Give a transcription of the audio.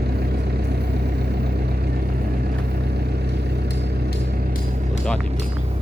สุดยอดจริงๆ